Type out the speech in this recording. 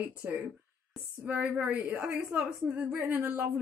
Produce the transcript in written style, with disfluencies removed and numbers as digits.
To. It's very, very, I think it's written in a lovely